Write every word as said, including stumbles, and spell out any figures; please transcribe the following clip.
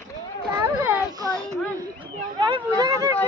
আমি বুঝে গেছি।